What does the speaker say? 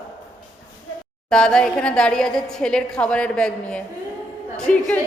দাদা এখানে দাঁড়িয়ে আছে ছেলের খাবারের ব্যাগ নিয়ে। ঠিক আছে।